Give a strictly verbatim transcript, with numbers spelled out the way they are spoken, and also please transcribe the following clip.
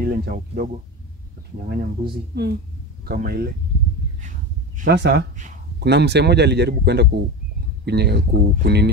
Ile njao kidogo, akatunyang'anya mbuzi Mm. kama ile. Sasa kuna msee mmoja alijaribu kwenda ku, kunye, ku, kunini.